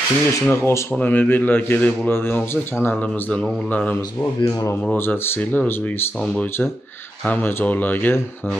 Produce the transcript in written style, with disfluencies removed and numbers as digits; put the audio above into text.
Kimga shunaqa oshxona mebellar kerak bo'ladigan bo'lsa, kanalimizda nomerlarimiz bor, bemalol murojaat qilsanglar, O'zbekiston bo'yicha hamma joylarga.